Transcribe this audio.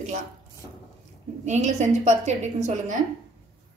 நீங்களும் செஞ்சு பார்த்துட்டு எப்படி இருக்குன்னு சொல்லுங்கள்.